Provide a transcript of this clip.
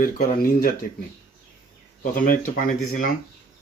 বের করা Ninja technique. প্রথমে একটু পানি দিয়েছিলাম।